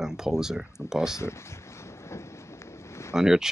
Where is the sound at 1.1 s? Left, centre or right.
Left.